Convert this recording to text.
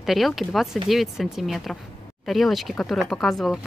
Тарелки 29 сантиметров. Тарелочки, которые я показывала в